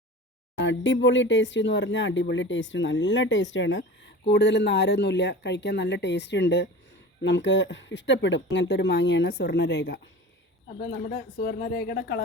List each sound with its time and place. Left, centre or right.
0.5 s speech: left